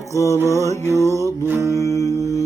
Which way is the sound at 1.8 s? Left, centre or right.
Left.